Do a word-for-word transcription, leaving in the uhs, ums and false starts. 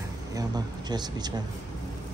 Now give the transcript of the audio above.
Yama, Chesapeake.